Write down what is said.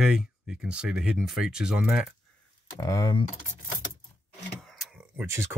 You can see the hidden features on that, which is